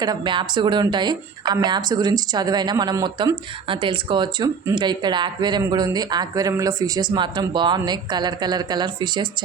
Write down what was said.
ఇక్కడ మ్యాప్స్ కూడా ఉంటాయి. ఆ మ్యాప్స్ గురించి చదివైనా మనం మొత్తం తెలుసుకోవచ్చు. ఇంకా ఇక్కడ ఆక్వేరియం కూడా ఉంది. ఆక్వేరియంలో ఫిషెస్ మాత్రం బాగున్నాయి. Colour colour colour fishes.